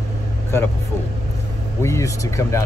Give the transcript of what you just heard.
Cut up a fool. We used to come down.